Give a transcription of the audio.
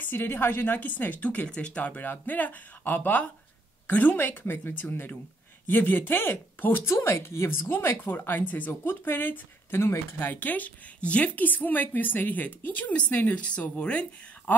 Սիրելի հայրենակիցներ, դուք էլ ձեր տարբերակները, ապա գրում եք մեկնություններում։ Եվ եթե փորձում եք եւ զգում եք, որ այն ձեզ օգուտ բերեց, դնում եք լայքեր եւ կիսվում եք մյուսների հետ։ Ինչու մյուսներն էլ չսովորեն։